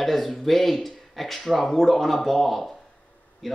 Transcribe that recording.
That is weight, extra wood on a ball.